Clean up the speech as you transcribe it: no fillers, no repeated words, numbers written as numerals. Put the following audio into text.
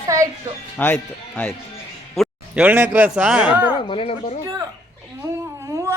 ಆಯ್ತು. ಆಯ್ತು ಆಯ್ತು. ಏಳನೇ ಕ್ಲಾಸಾ? ಮನೆ ನಂಬರು.